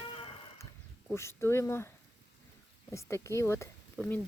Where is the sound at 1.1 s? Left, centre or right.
Centre.